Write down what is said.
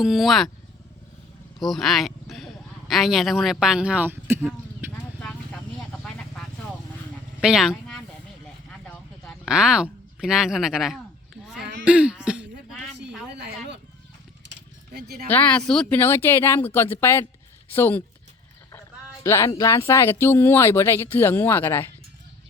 งัว โอ้ อ้ายใหญ่ทางคนในปังเฮา นางปังกับเมียก็ไปนักปากซองมันนี่นะ ไปหยัง ไปงานแบบนี้แหละ งานดองคือกัน อ้าว พี่นางทางนั้นก็ได้ สาม สี่ สี่ สี่ ไหลรถ ล่าสุดพี่น้องเอ้ย เจ๊ดำก็ก่อนสิไปส่งหลานชายก็จูงงัวอยู่ บ่ได้จักเทื่องัวก็ได้